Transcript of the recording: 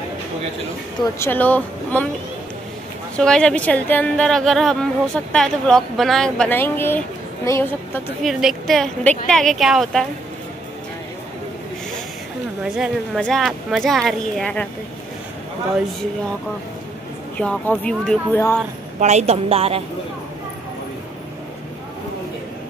हो गया, चलो। तो चलो mummy. So guys अभी चलते हैं अंदर, अगर हम हो सकता है तो व्लॉग बनाएंगे, नहीं हो सकता तो फिर देखते हैं आगे क्या होता है। मज़ा आ रही है यार यहाँ पे। गाइस यहाँ का व्यू देखो यार, बड़ा ही दमदार है।